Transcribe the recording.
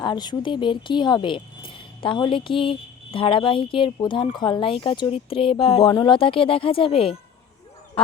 আর সুদেবের কি হবে? তাহলে কি ধারাবাহিকের প্রধান খলনায়িকা চরিত্রে এবার বনলতাকে দেখা যাবে?